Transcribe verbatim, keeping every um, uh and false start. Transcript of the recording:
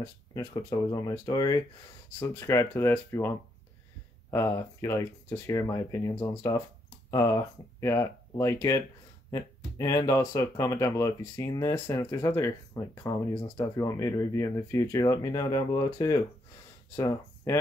There's clips always on my story. Subscribe to this if you want. Uh, if you like just hear my opinions on stuff. Uh, yeah, like it. And also comment down below if you've seen this, and if there's other like comedies and stuff you want me to review in the future, let me know down below too. So, yeah.